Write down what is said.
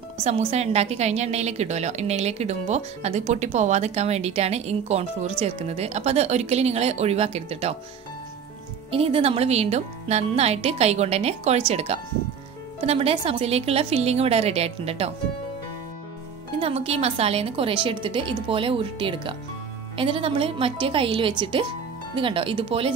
സമൂസ ഉണ്ടാക്കി കഴിഞ്ഞ് എണ്ണയിലേക്ക് ഇടുമല്ലോ, എണ്ണയിലേക്ക് ഇടുമ്പോൾ അത് പൊട്ടി പോവാതിരിക്കാൻ വേണ്ടിയിട്ടാണ് ഈ കോൺഫ്ലോർ ചേർക്കുന്നത്. അപ്പോൾ അത് ഒരിക്കലും നിങ്ങൾ ഒഴിവാക്കരുത് കേട്ടോ. ഇനി ഇത് നമ്മൾ വീണ്ടും നന്നായിട്ട് കൈകൊണ്ട് തന്നെ കുഴച്ചെടുക്കാം. അപ്പോൾ നമ്മുടെ സമൂസയിലേക്കുള്ള ഫില്ലിംഗ് ഇവിടെ റെഡി ആയിട്ടുണ്ട് കേട്ടോ. ഇനി നമുക്ക് ഈ മസാലയിൽ നിന്ന് കുറേശ്ശെ എടുത്തിട്ട് ഇതുപോലെ ഉരുട്ടിയെടുക്കാം. എന്നിട്ട് നമ്മൾ മറ്റേ കയ്യിൽ വെച്ചിട്ട് ഇത് കണ്ടോ, ഇതുപോലെ.